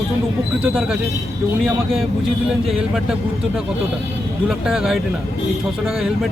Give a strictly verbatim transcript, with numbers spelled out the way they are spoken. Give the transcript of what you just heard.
প্রচণ্ড উপকৃত তার কাছে যে উনি আমাকে বুঝিয়ে দিলেন যে হেলমেটটা গুরুত্বটা কতটা। দু লাখ টাকা গাড়িটা না, এই ছশো টাকা হেলমেট।